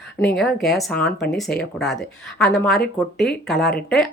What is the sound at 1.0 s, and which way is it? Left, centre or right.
Speech, left.